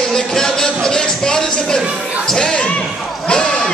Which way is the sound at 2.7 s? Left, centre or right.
Centre.